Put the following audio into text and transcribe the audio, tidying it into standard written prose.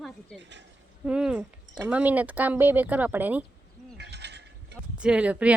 તો મમ્મીને તો કામ બે બે કરવા પડે નહીં. ચલો પ્રિયા.